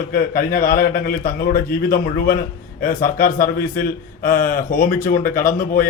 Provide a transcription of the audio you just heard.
കഴിഞ്ഞ കാലഘട്ടങ്ങളിൽ തങ്ങളുടെ ജീവിതം മുഴുവൻ സർക്കാർ സർവീസിൽ ഹോമിച്ചുകൊണ്ട് കടന്നുപോയ.